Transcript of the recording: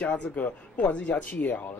这个不管是一家企业好了。